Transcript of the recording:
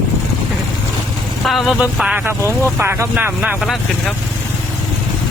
พามาเบิ่งปลาครับผมว่าปลาครับน้ำกำลังขึ้นครับ